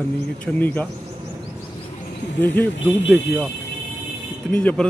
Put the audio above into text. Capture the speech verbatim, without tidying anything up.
छन्नी का। देखिए धूप देखिए आप, इतनी ज़बरदस्त।